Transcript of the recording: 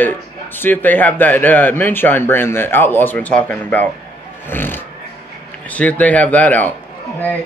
See if they have that moonshine brand that Outlaw's been talking about. See if they have that out. They.